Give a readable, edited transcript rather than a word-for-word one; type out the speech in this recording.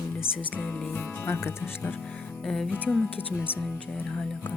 Ile sizlerleyim. Arkadaşlar, videomu geçmeden önce eğer hala